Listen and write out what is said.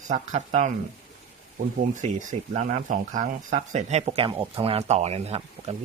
ซัก cotton อุณหภูมิ 40 ล้างน้ำสองครั้ง ซักเสร็จให้โปรแกรมอบทำงานต่อเลยนะครับ โปรแกรมที่